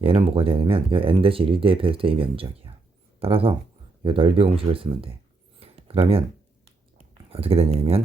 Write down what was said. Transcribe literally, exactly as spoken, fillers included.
얘는 뭐가 되냐면 이 엔 일 대입했을 때 이 면적이야. 따라서 이 넓이 공식을 쓰면 돼. 그러면 어떻게 되냐면.